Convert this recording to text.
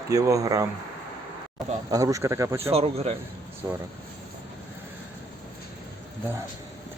Кілограм. А грушка така почем? 40 гривень. 40. Да.